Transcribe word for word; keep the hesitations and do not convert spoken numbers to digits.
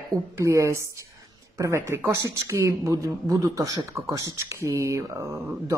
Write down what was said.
Upliesť prvé tri košičky, budú, budú to všetko košičky do